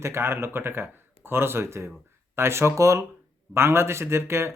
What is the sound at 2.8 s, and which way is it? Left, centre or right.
Speech, right.